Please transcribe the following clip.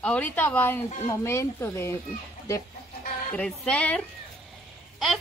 Ahorita va en el momento de crecer.